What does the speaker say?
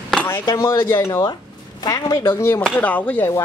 Rồi 110 là về nữa. Bán không biết được nhiêu mà cứ đồ cứ về hoài.